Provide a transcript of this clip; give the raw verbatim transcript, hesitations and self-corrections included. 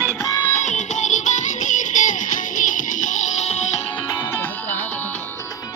पाय गर्वान्वित आहे.